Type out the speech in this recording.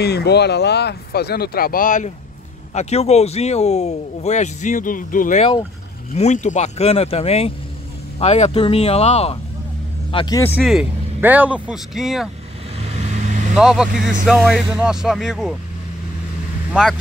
Indo embora lá, fazendo o trabalho. Aqui o golzinho, o Voyagezinho do Léo, muito bacana também. Aí a turminha lá, ó. Aqui esse belo Fusquinha, nova aquisição aí do nosso amigo Marcos.